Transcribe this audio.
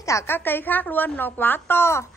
Cả các cây khác luôn, nó quá to.